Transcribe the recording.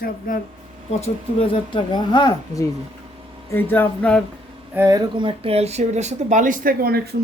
আপনার 75,000 টাকা। হ্যাঁ, জি জি। এইটা আপনার এরকম একটা এল শেপ, এটার সাথে বালিশ থেকে অনেক সুন্দর।